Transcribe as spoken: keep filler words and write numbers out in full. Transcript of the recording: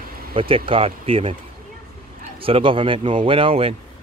We take card payment. So the government know when and when.